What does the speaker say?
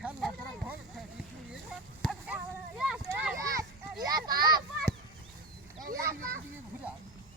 এদিকে ঘুরা।